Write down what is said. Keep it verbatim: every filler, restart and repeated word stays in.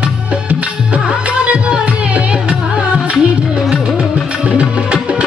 আপন ঘরে বাঁধিরে বন্ধু।